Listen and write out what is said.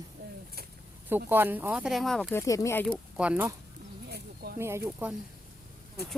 เออ สุกก่อน อ๋อ แสดงว่าบักเขือเทศมีอายุก่อนเนาะ มีอายุก่อน มีอายุก่อน